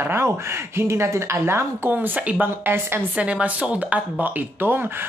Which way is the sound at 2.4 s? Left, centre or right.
Right.